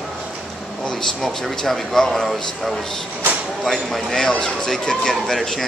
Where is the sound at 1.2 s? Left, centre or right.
Centre.